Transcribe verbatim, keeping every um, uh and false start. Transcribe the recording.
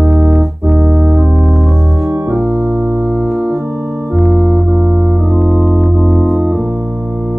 (no speech)